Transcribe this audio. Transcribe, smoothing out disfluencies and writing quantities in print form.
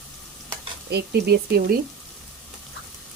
1 TBSP एवढी.